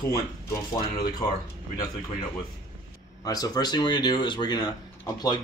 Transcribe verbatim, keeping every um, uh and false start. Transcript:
Coolant going flying under the car. We nothing to clean it up with. All right, so first thing we're gonna do is we're gonna unplug.